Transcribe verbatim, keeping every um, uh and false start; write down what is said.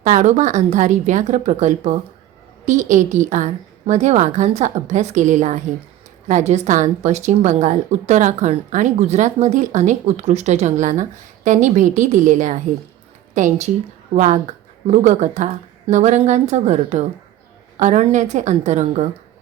ताडोबा अंधारी व्याघ्र प्रकल्प T A T आरमध्ये वाघांचा अभ्यास केलेला आहे. राजस्थान, पश्चिम बंगाल, उत्तराखंड आणि गुजरातमधील अनेक उत्कृष्ट जंगलांना त्यांनी भेटी दिलेल्या आहेत. त्यांची वाघ मृगकथा, नवरंगांचं घरटं, अरण्याचे अंतरंग.